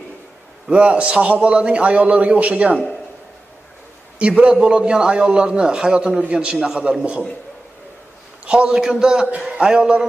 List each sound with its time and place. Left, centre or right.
0.7 s a man's voice: right
4.2 s a man's voice: right
8.5 s a man's voice: right
8.7 s a man's voice: centre